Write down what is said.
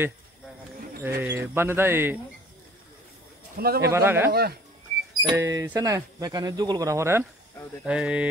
Ei bhante dagi ebar age. Ei sene bekkani jugol gora porer. Ei.